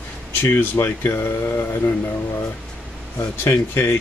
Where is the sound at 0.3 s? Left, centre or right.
Left.